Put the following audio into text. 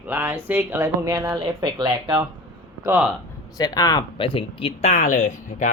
Line 6 อะไรพวกเนี้ยนะ effect rack ก็ setup ไปถึงกีตาร์เลยนะครับ